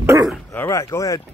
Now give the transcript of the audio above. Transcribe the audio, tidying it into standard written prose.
All right, go ahead.